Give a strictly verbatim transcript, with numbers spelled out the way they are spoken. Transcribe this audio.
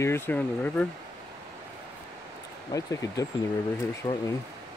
Years here on the river. Might take a dip in the river here shortly.